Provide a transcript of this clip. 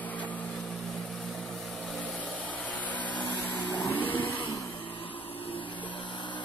(no speech)